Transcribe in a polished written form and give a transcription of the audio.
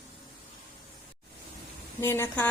นี่นะคะ